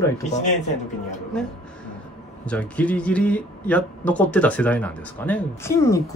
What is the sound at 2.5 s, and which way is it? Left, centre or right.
Speech, centre.